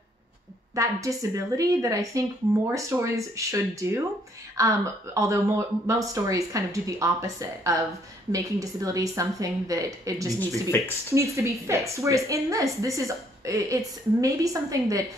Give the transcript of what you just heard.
That disability that I think more stories should do, although most stories kind of do the opposite of making disability something that it just needs to be fixed. Needs to be fixed. Whereas in this it's maybe something that